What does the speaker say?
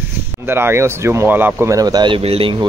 अंदर आ गए उस जो मॉल आपको मैंने बताया, जो बिल्डिंग।